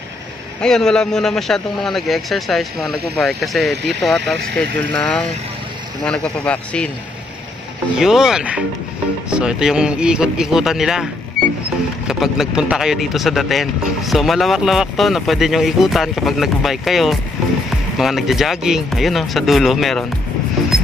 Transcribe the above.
Ngayon, wala muna masyadong mga nag-exercise, mga nagbabike kasi dito ata ang schedule ng mga nagpapavaccine. Yun! So ito yung iikot-ikutan nila kapag nagpunta kayo dito sa The Tent. So malawak-lawak to na pwede nyong ikutan kapag nagbabike kayo, mga nagja-jogging. Ayun oh, sa dulo meron.